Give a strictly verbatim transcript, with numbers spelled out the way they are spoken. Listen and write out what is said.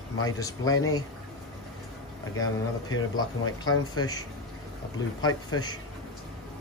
Midas blenny, again another pair of black and white clownfish, a blue pipefish.